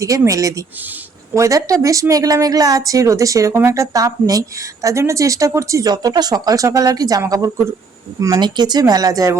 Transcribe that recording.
দিকে মেলে দিই। ওয়েদারটা বেশ মেঘলা মেঘলা আছে, রোদে সেরকম একটা তাপ নেই, তার জন্য চেষ্টা করছি যতটা সকাল সকাল আর কি জামা কাপড় মানে কেচে মেলা যায়।